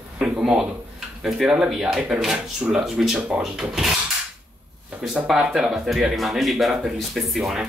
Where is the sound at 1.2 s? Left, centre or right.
Centre.